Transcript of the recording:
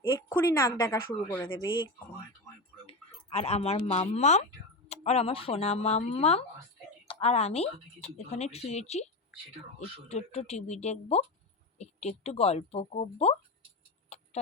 এক্ষুনি নাক ডাকা শুরু করে দেবে এক্ষুনি। আর আমার মাম্মাম আর আমার সোনা মাম্মাম আর আমি এখানে শুয়েছি, একটু একটু টিভি দেখবো, একটু একটু গল্প করবো।